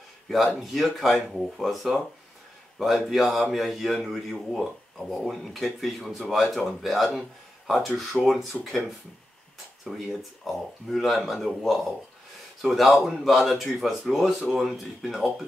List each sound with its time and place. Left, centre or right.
0.6 s a man's voice: centre